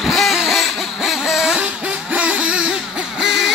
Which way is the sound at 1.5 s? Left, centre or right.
Centre.